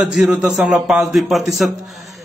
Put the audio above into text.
0.52%।